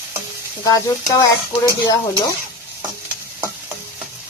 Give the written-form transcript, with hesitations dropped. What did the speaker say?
গাজরটাও add করে দেওয়া হলো।